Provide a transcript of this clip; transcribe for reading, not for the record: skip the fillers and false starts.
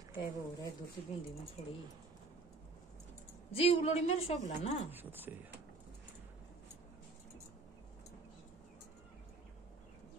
तय वो रहे दो तीन बूंदी में थोड़ी जी उलोड़ी मेरे शोभला ना। सही है।